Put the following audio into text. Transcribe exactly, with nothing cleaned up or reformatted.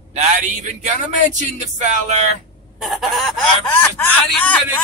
Not even gonna mention the feller. I'm just not even gonna.